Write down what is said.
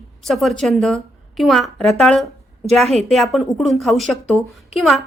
सफरचंद किंवा रताळं जे आहे ते आपण उकडून खाऊ शकतो किंवा.